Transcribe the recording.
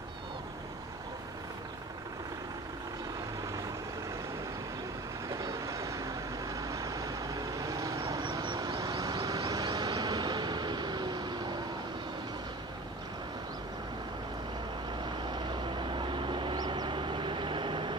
(no speech)